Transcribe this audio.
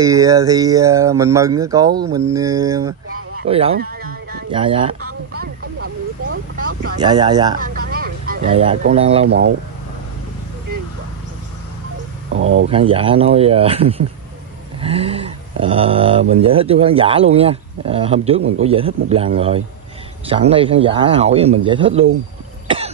Thì mình mừng cô, mình có gì đâu. Dạ dạ. Dạ dạ dạ. Dạ dạ, con đang lau mộ. Ồ, khán giả nói mình giải thích cho khán giả luôn nha. Hôm trước mình có giải thích một lần rồi, sẵn đây khán giả hỏi mình giải thích luôn.